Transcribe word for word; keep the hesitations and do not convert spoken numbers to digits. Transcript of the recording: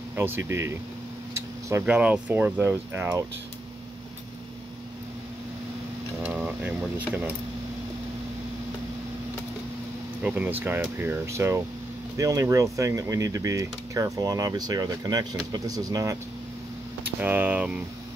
L C D. So I've got all four of those out, uh, and we're just gonna open this guy up here. So the only real thing that we need to be careful on, obviously, are the connections, but this is not, um,